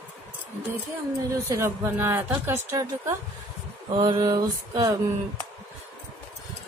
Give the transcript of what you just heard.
देखिए हमने जो सिरप बनाया था कस्टर्ड का, और उसका।